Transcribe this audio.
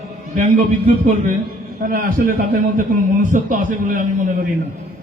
ব্যঙ্গ বিদ্রুপ করবে, তারা আসলে তাদের মধ্যে কোনো মনুষ্যত্ব আছে বলে আমি মনে করি না।